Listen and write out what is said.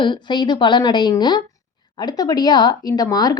செய்து பலனடையுங்க. அடுத்தபடியாக இந்த மார்கழி.